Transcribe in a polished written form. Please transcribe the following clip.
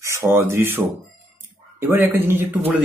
সদৃশ। এবার একটা জিনিস একটু বলে।